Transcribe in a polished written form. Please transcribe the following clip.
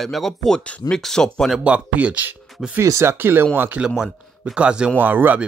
I go put mix up on the back page. Me feel say I kill them want kill a man because they want rob him.